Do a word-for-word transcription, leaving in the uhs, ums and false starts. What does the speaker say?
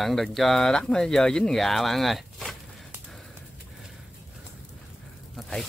Bạn đừng cho đất nó dơ dính gà bạn ơi. Nó thảy.